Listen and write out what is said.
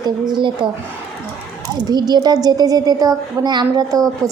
বুঝলে তো। ভিডিওটা যেতে যেতে তো মানে আমরা তো।